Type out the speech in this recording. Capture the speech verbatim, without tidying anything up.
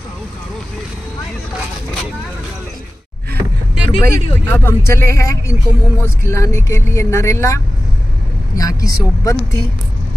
और भाई अब हम चले हैं इनको मोमोज खिलाने के लिए नरेला। यहाँ की शॉप बंद थी।